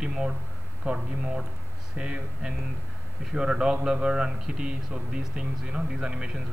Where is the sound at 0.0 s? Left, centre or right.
Centre.